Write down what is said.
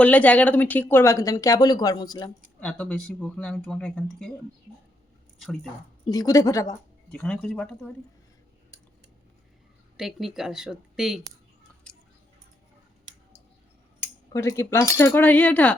বললে জায়গাটা তুমি ঠিক করবা, কিন্তু আমি কেবলই ঘর মুছলাম। এত বেশি বকলে আমি তোমাকে এখান থেকে ছড়িয়ে দেবো। দিয়ে কোথায় পাঠাবা? যেখানে খুশি পাঠাতে পারি। টেকনিক্যাল সত্যিই। ওটা কি প্লাস্টার করা ইয়েটা?